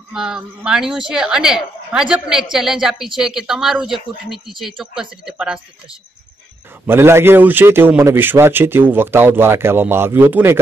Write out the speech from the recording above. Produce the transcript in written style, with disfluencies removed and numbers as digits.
માણ્યું છે અને ભાજપને એક ચેલેન્જ આપી છે કે તમારું જે કૂટનીતિ છે એ ચોક્કસ રીતે પરાસ્ત થશે. મને લાગી રહ્યું છે તેવું મને વિશ્વાસ છે તેવું વક્તાઓ દ્વારા કહેવામાં આવ્યું હતું. અને.